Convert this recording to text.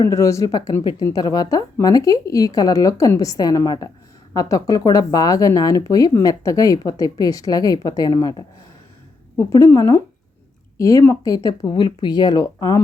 2 రోజులు పక్కన పెట్టిన తర్వాత మనకి ఈ కలర్లో కనిపిస్తాయి అన్నమాట. ఆ తొక్కలు కూడా బాగా నానిపోయి మెత్తగా అయిపోతాయి, పేస్ట్ లాగా అయిపోతాయి అన్నమాట. ఇప్పుడు మనం ఏ మొక్క అయితే పువ్వులు పుయ్యాలో ఆ